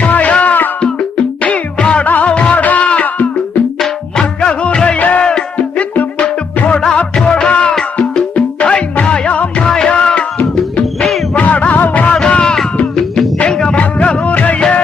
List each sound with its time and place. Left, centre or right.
0.0 s music: left
2.0 s music: left
2.3 s music: left
4.9 s music: left
11.3 s music: left
12.3 s music: left
13.7 s music: left